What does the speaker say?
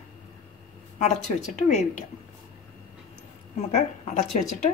അടച്ചു വെച്ചിട്ട് വേവിക്കാം. നമുക്ക് അടച്ചു വെച്ചിട്ട്.